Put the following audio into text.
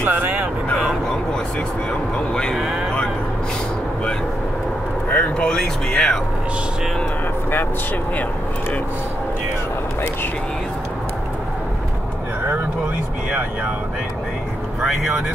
Slow down. No, I'm going 60. I'm way under. But urban police be out. Shit, I forgot to shoot him. Shit. Yeah. Make sure you. Yeah, urban police be out, y'all. They right here on this.